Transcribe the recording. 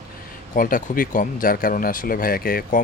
কলটা খুবই কম, যার কারণে আসলে ভাইয়াকে কম।